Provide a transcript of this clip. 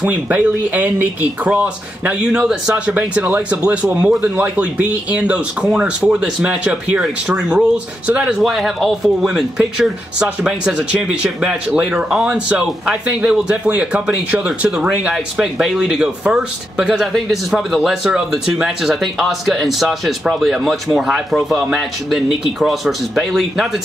Bayley and Nikki Cross. Now, you know that Sasha Banks and Alexa Bliss will more than likely be in those corners for this matchup here at Extreme Rules, so that is why I have all four women pictured. Sasha Banks has a championship match later on, so I think they will definitely accompany each other to the ring. I expect Bayley to go first because I think this is probably the lesser of the two matches. I think Asuka and Sasha is probably a much more high-profile match than Nikki Cross versus Bayley. Not to